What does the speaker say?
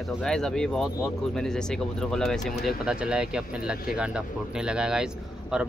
तो गाइस अभी बहुत बहुत खुश, मैंने जैसे कबूतर खोला वैसे मुझे पता चला है कि अपने लक्के का अंडा फूटने लगा है गाइस। और।